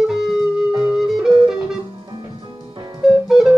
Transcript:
(no speech)